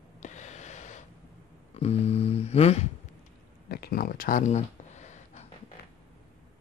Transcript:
Taki mały czarny.